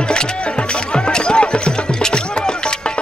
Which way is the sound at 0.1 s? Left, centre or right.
Left.